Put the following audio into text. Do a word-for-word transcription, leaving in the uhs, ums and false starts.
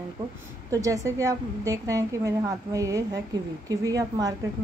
को। तो जैसे कि आप देख रहे हैं कि मेरे हाथ में ये है किवी। किवी आप मार्केट में।